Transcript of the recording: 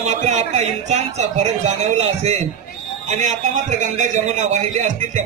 मात्र आता इंचांचा फरक जाणवला असेल आणि आता मात्र गंगा जमुना वाहिली असतील त्या.